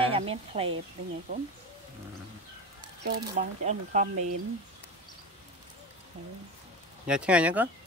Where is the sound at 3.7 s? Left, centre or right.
Right.